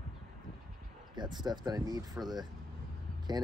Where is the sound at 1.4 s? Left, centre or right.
Centre.